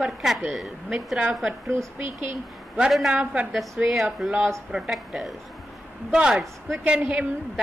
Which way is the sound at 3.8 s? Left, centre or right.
Centre.